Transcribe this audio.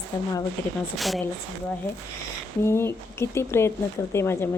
माळ वगैरे माझं करायला चालू आहे. मी किती प्रयत्न करते माझ्या.